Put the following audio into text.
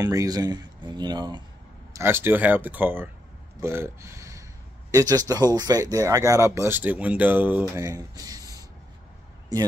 Reason, and you know, I still have the car, but it's just the whole fact that I got a busted window, and you